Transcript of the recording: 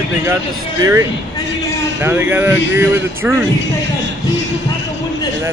They got the Spirit. Now they got to agree with the truth. And